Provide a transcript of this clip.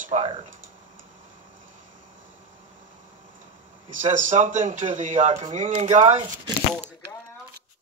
Expired. He says something to the communion guy, pulls the gun out.